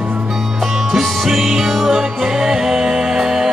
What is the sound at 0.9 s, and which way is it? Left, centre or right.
Music, centre.